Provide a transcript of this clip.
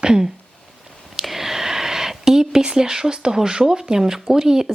І після 6 жовтня Меркурій